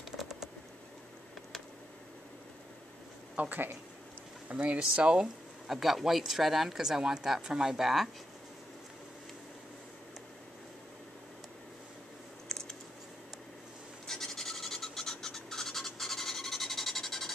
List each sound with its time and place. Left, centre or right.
0.2 s typing: centre
3.3 s speech: right
4.5 s speech: right
5.0 s speech: centre
5.7 s speech: centre
12.4 s computer keyboard: centre
14.0 s scratch: centre